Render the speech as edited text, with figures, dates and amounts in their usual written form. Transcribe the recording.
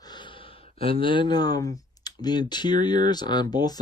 And then the interiors on both